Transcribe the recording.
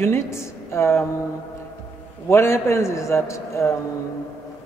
Units. What happens is that